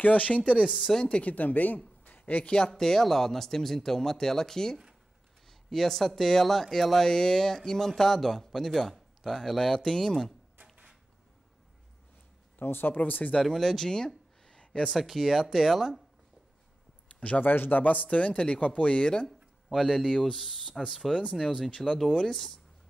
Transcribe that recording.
Que eu achei interessante aqui também é que a tela, ó, nós temos então uma tela aqui, e essa tela ela é imantada, ó, podem ver, ó, tá? Ela tem ímã. Então só para vocês darem uma olhadinha, essa aqui é a tela, já vai ajudar bastante ali com a poeira. Olha ali as fãs, né, os ventiladores.